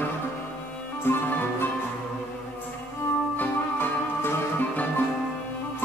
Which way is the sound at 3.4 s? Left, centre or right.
Left.